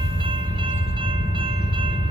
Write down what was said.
(no speech)